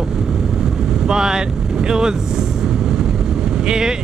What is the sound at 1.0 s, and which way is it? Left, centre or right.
Speech, centre.